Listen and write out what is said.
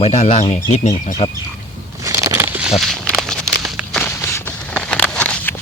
ไว้ด้านล่างนี่นิดนึงนะครับ ครับ